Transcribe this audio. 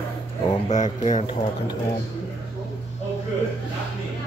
Going back there and talking to them.